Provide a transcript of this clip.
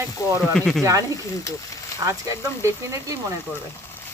করো, আমি জানি, কিন্তু আজকে একদম ডেফিনেটলি মনে করবে।